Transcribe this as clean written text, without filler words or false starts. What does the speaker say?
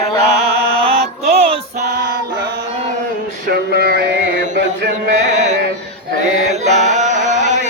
তো সালাম। শমে বজ মে।